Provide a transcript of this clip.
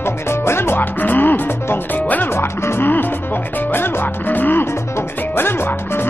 Con el hijo de lua, con el hijo de lua, con el hijo de lua, con el hijo de lua.